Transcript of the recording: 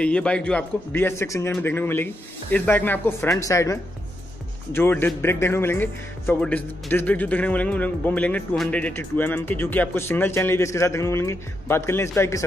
ये बाइक जो आपको BS6 engine में देखने को मिलेगी। इस बाइक में आपको फ्रंट साइड में जो डिस्क ब्रेक देखने को मिलेंगे, तो वो डिस्क ब्रेक जो देखने को मिलेंगे वो मिलेंगे 282 mm के, जो कि आपको single channel ABS के साथ देखने को मिलेंगे। बात कर लें इस बाइक के।